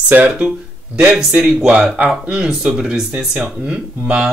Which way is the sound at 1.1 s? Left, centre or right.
Centre.